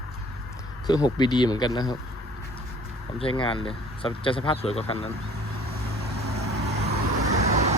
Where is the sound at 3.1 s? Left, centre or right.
Centre.